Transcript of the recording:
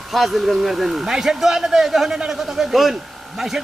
ফাজিল গঙ্গার জানি। মাইসের দোয়ানে দেয় যখন না কথা কই। কোন? মাইসের।